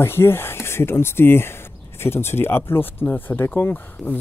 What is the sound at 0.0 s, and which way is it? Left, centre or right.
Speech, left.